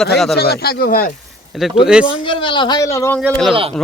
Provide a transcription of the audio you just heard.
থাকা দরকার ভাই। থাকবে ভাই। এটা একটু রঙের মেলা ভাই, এলা রঙের মেলা।